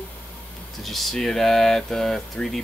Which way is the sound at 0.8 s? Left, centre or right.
Centre.